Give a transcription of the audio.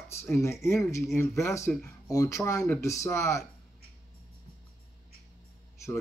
And the energy invested on trying to decide, should I